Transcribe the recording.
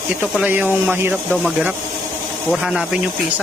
Ito pala yung mahirap daw maghanap or hanapin yung pisa.